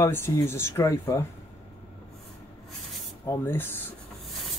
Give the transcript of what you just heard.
I was to use a scraper on this,